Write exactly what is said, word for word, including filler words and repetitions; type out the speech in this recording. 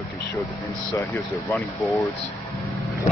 I can show the inside. Here's the running boards.